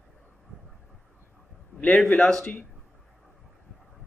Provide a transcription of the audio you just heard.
Blade velocity.